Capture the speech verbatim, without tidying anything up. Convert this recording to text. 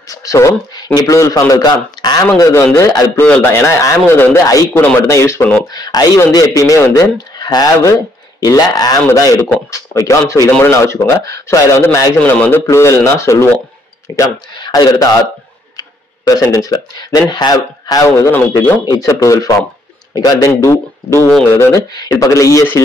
So இங்க plural form இருக்கா? ஆம்ங்கிறது வந்து அது ப்ளூரல் தான். ஏன்னா ஆம்ங்கிறது வந்து ஐ கூட மட்டும் தான் யூஸ் பண்ணுவோம். ஐ வந்து எப்பயுமே வந்து ஹாவ் இல்ல ஆம் தான் இருக்கும். ஓகேவா? ஸோ இதை மட்டும் நான் வச்சுக்கோங்க. ஸோ அதை வந்து மேக்ஸிமம் நம்ம வந்து ப்ளூரல் தான் சொல்லுவோம். ஓகே, அதுக்கடுத்து ஆர் ப்ரெசன்ட் டென்ஸ்ல. தென் have, ஹாவ்ங்கிறது நமக்கு தெரியும், it's a plural form. Okay, then do, டூங்கிறது வந்து இது பக்கத்துல இஎஸ்.